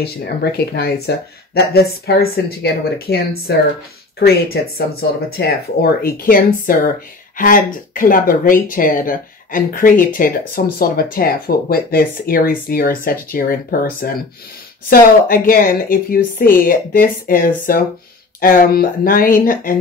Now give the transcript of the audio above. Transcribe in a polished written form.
And recognize that this person together with a Cancer created some sort of a theft, or a Cancer had collaborated and created some sort of a theft with this Aries, Leo, Sagittarian person. So again, if you see, this is 9 and